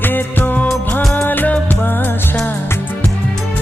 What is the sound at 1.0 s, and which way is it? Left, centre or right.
Music, centre.